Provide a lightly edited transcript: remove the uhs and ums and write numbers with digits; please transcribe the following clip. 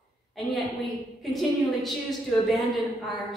And yet we continually choose to abandon our